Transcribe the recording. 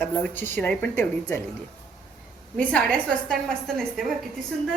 ब्लाऊजची शिलाई पण तेवढीच झालेली आहे. मी साड्या स्वस्त आणि मस्त नेसते बघा, किती सुंदर.